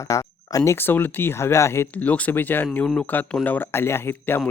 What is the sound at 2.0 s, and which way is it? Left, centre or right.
Speech, centre.